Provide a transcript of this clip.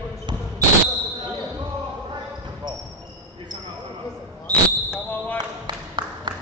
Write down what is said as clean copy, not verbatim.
Come on, White.